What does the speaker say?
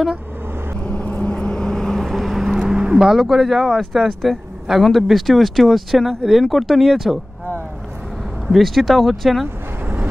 না, ভালো করে যাও আস্তে আস্তে। এখন তো বৃষ্টি বৃষ্টি হচ্ছে না, রেনকোট তো নিয়েছো? হ্যাঁ। বৃষ্টি তাও হচ্ছে না।